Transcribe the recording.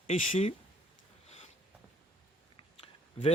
Eşi ve